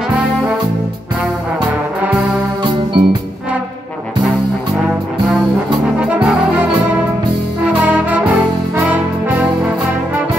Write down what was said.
(no speech)